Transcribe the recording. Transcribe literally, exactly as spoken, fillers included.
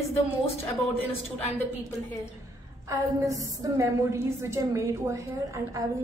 The most about the institute and the people here? I'll miss the memories which I made over here, and I will.